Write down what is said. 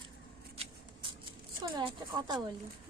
শোনো, একটা কথা বলি।